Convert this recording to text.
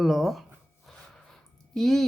ল। ই।